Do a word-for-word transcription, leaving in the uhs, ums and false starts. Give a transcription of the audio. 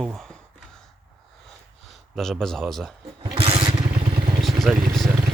Даже без газа. Ось, завівся.